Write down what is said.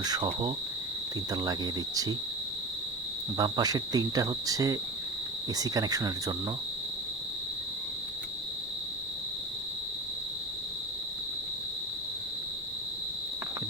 সহ তিনটা লাগিয়ে দিচ্ছি। বাম পাশের তিনটা হচ্ছে এসি কানেকশনের জন্য।